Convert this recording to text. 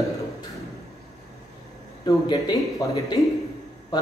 Route for getting.